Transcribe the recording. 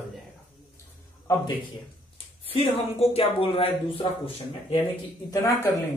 जाएगा। अब देखिए फिर हमको क्या बोल रहा है दूसरा क्वेश्चन में, यानी कि इतना कर लेंगे।